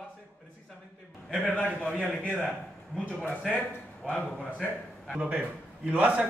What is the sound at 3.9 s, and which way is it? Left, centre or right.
Speech, centre.